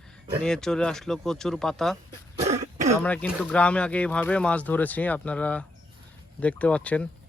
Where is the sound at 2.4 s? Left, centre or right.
Right.